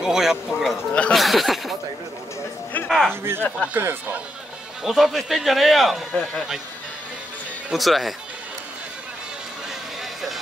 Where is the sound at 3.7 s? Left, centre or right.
Right.